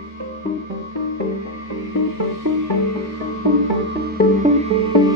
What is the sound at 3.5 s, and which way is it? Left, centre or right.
Music, right.